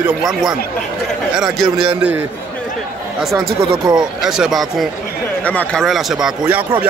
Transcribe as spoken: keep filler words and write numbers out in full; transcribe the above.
Stadium one one ɛna game no yɛn de Asante Kɔtɔkɔ ɛhyɛ Baako, ɛma Karela hyɛ Baako. Yɛ akorɔ.